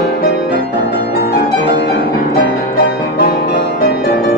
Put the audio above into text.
(no speech)